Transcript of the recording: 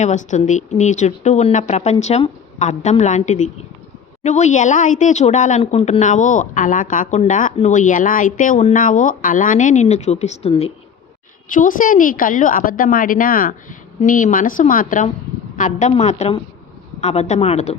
వస్తుంది. నీ చుట్టూ ఉన్న ప్రపంచం అద్దం లాంటిది. నువ్వు ఎలా అయితే చూడాలనుకుంటున్నావో అలా కాకుండా నువ్వు ఎలా అయితే ఉన్నావో అలానే నిన్ను చూపిస్తుంది. చూసే నీ కళ్ళు అబద్ధమాడినా నీ మనసు మాత్రం, అద్దం మాత్రం అబద్ధమాడదు.